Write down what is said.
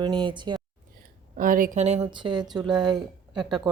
নিয়েছি। আর এখানে হচ্ছে চুলায় একটা।